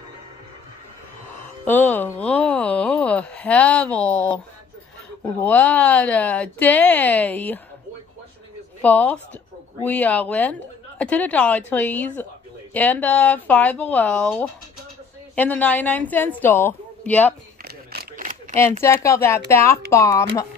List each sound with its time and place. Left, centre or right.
1.6 s speech: centre
5.4 s speech: centre
8.8 s speech: centre
17.6 s single-lens reflex camera: right
18.6 s speech: centre